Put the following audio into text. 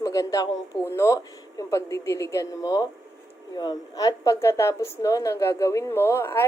Maganda kung puno yung pagdidiligan mo. Yun. At pagkatapos no, ng gagawin mo ay